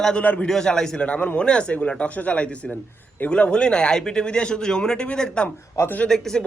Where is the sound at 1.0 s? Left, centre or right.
Left.